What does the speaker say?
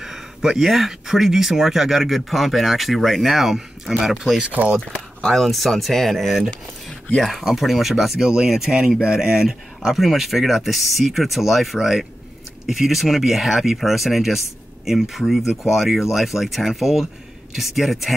But yeah, pretty decent workout, got a good pump, and actually right now I'm at a place called Island Suntan, and yeah, I'm pretty much about to go lay in a tanning bed, and I pretty much figured out the secret to life, right? If you just want to be a happy person and just improve the quality of your life like tenfold, just get a tan.